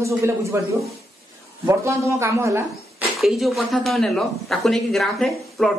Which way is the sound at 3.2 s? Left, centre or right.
Centre.